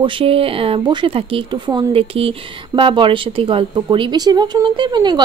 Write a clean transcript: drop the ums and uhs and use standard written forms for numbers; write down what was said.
বসে বসে থাকি, একটু ফোন দেখি বা বরের সাথে গল্প করি। বেশিরভাগ সময়তে মানে।